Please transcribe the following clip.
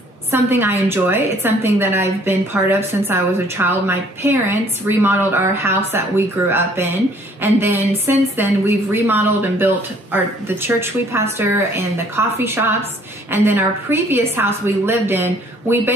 Something I enjoy. It's something that I've been part of since I was a child. My parents remodeled our house that we grew up in, and then since then we've remodeled and built the church we pastor and the coffee shops. And then our previous house we lived in, we